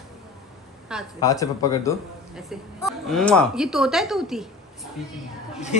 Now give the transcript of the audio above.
हाथ से। हाथ से पप्पा कर दो। ऐसे। ये तोता है तोती।